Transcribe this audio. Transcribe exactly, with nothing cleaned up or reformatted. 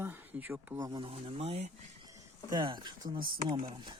Нічого поломаного немає. Так, що тут у нас з номером?